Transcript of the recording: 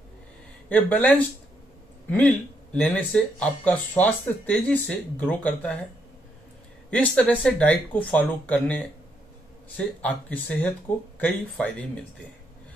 ये बैलेंस्ड मील लेने से आपका स्वास्थ्य तेजी से ग्रो करता है। इस तरह से डाइट को फॉलो करने से आपकी सेहत को कई फायदे मिलते हैं।